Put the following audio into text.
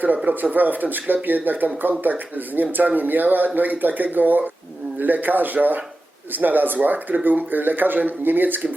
Która pracowała w tym sklepie, jednak tam kontakt z Niemcami miała, no i takiego lekarza znalazła, który był lekarzem niemieckim.